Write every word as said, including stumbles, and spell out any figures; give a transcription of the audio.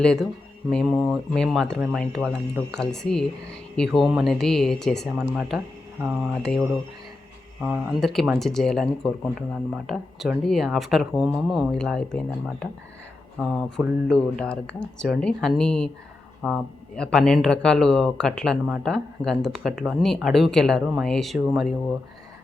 లేదు, మేము మేము మాత్రమే మా ఇంటి వాళ్ళందరూ కలిసి ఈ హోమ్ అనేది చేసామన్నమాట. దేవుడు అందరికీ మంచి చేయాలని కోరుకుంటున్నాను అనమాట. చూడండి, ఆఫ్టర్ హోమము ఇలా అయిపోయింది అనమాట. ఫుల్ డార్క్గా చూడండి, అన్నీ పన్నెండు రకాలు కట్లు అనమాట. గంధపు కట్లు అన్నీ అడవికి వెళ్ళారు మహేష్ మరియు.